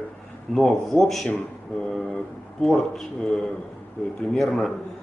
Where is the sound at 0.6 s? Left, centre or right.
Centre.